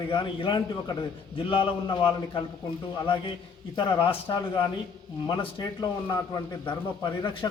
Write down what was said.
కానీ ఇలాంటి ఒక జిల్లాలో ఉన్న వాళ్ళని కలుపుకుంటూ, అలాగే ఇతర రాష్ట్రాలు కానీ మన స్టేట్లో ఉన్నటువంటి ధర్మ పరిరక్ష.